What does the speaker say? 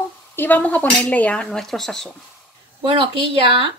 Y vamos a ponerle ya nuestro sazón. Bueno, aquí ya.